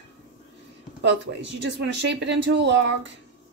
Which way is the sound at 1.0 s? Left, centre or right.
Right.